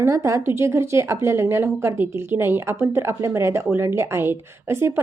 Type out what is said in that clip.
आता तुझे घरचे आपल्या लग्नाला होकार देतील की नाही? आपण तर आपल्या मर्यादा ओलांडल्या आहेत, असे पण.